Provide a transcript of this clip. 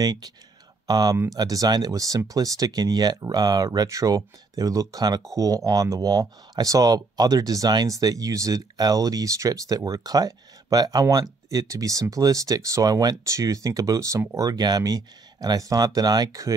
Make a design that was simplistic and yet retro that would look kind of cool on the wall. I saw other designs that used LED strips that were cut, but I want it to be simplistic, so I went to think about some origami, and I thought that I could